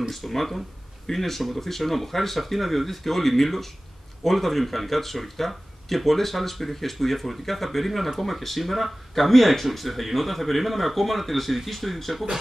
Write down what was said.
Μισθωμάτων πριν ενσωματωθεί σε νόμο. Χάρη σε αυτήν αδειοδοτήθηκε όλη η Μήλος, όλα τα βιομηχανικά της ορυκτά και πολλές άλλες περιοχές που διαφορετικά θα περίμεναν ακόμα και σήμερα, καμία εξόρυξη δεν θα γινόταν, θα περιμέναμε ακόμα να τελεσιδικήσει το ιδιοκτησιακό.